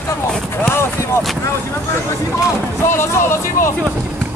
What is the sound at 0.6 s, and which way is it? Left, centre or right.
Speech, left.